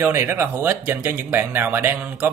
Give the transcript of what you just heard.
Video này rất là hữu ích dành cho những bạn nào mà đang có.